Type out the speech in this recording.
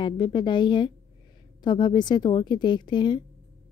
में बनाई है। तो अब हम इसे तोड़ के देखते हैं।